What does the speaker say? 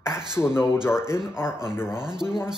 Axilla nodes are in our underarms. We want to